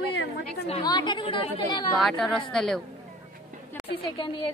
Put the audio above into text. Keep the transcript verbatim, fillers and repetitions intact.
Water వస్తలేవు. Second year.